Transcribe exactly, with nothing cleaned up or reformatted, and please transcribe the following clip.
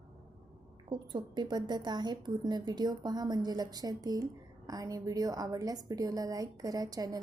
खूप सोपी पद्धत आहे. पूर्ण व्हिडिओ पहा म्हणजे लक्षात येईल. आणि व्हिडिओ आवडल्यास व्हिडिओला लाईक करा, चॅनल.